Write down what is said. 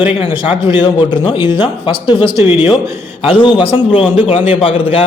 வரைக்கும் நாங்கள் short video தான் போட்டிருந்தோம். இதுதான் ஃபஸ்ட்டு வீடியோ. அதுவும் வசந்த் ப்ரோ வந்து குழந்தைய பார்க்குறதுக்காக.